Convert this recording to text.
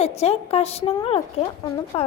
വെച്ച കഷ്ണങ്ങളൊക്കെ ഒന്ന്.